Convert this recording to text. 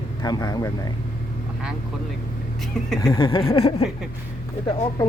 ทำหางแบบไหน หางขนเหล็ก แต่ออกตรง